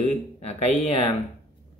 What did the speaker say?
Cái.